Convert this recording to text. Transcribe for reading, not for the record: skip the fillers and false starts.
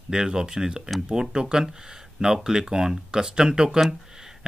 There is option is import token. Now click on custom token.